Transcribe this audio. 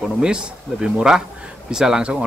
Ekonomis, lebih murah, bisa langsung.